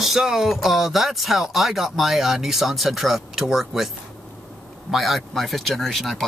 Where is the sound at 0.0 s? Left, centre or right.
Centre.